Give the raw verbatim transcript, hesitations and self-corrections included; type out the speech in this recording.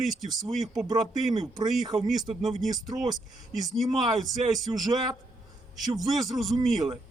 Своїх побратимів, приїхав в місто Новодністровськ і знімаю цей сюжет, щоб ви зрозуміли.